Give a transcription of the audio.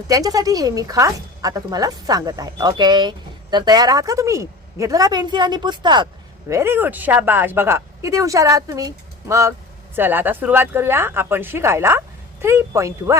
त्यांच्यासाठी हे मी खास आता तुम्हाला सांगत आहे. ओके, तर तयार आहात का तुम्ही? घेतलं का पेन्सिल आणि पुस्तक? व्हेरी गुड, शाबाश. बघा किती हुशार आहात तुम्ही. मग चला, आता सुरुवात करूया आपण शिकायला 3.1.